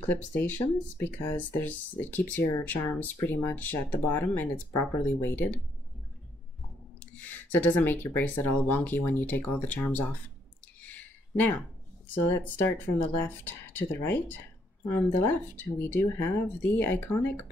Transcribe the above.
Clipstations because it keeps your charms pretty much at the bottom and it's properly weighted. So it doesn't make your bracelet all wonky when you take all the charms off. Now, so let's start from the left to the right. On the left, we do have the iconic